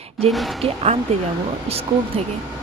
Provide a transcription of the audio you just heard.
জেনিফকে আনতে যাব স্কুল থেকে।